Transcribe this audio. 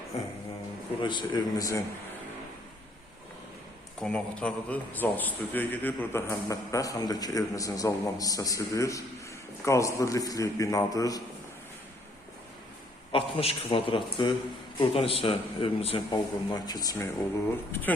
Bura isə evimizin qonaq otağıdır. Zal studiya gedir. Burada həm mətbəx, həm də ki evimizin zallan hissəsidir. Qazlı, liftli binadır. 60 kvadratdır. Buradan isə evimizin balkonundan keçmək olur. Bütün